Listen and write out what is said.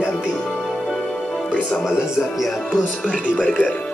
Nanti bersama lezatnya Prosperity Burger.